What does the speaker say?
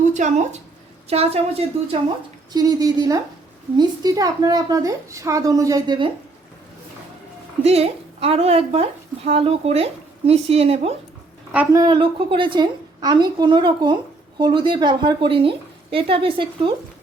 2 চামচ, চা চামচের 2 চামচ চিনি দিয়ে দিলাম। মিষ্টিটা আপনারা আপনাদের স্বাদ অনুযায়ী দেবেন। দিয়ে আরও একবার ভালো করে মিশিয়ে নেব। আপনারা লক্ষ্য করেছেন আমি কোনো রকম হলুদের ব্যবহার করিনি। এটা বেশ একটু